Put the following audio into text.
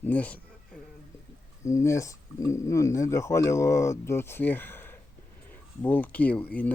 Ну, не доходило до цих болтів і не.